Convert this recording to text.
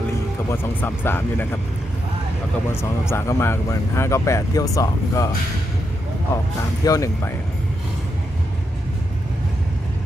ขบวน233อยู่นะครับ ขบวน233ก็มาขบวน598เที่ยว2ก็ ออกตามเที่ยว1ไปครับ